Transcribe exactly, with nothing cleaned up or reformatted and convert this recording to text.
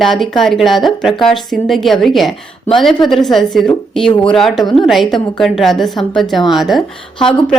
ಜಿಲ್ಲಾಧಿಕಾರಿಗಳಾದ ಪ್ರಕಾಶ್ ಸಿಂದಗಿ ಅವರಿಗೆ ಮನವಿ ಪತ್ರ ಸಲ್ಲಿಸಿದರು. ಈ ಹೋರಾಟವನ್ನು ರೈತ ಮುಖಂಡರಾದ ಸಂಪತ್ ಜಮಾದರ್ ಹಾಗೂ.